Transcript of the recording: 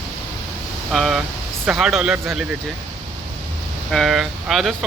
$6 झाले त्याचे. आजच.